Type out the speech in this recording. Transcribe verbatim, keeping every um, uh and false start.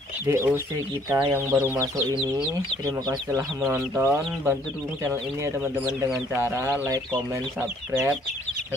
D O C kita yang baru masuk ini. Terima kasih telah menonton. Bantu dukung channel ini ya teman-teman dengan cara like, comment, subscribe.